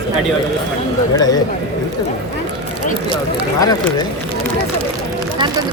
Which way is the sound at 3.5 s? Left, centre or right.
Centre.